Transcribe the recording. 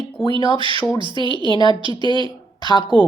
Queen of সোর্ডসে এনার্জিতে থাকো।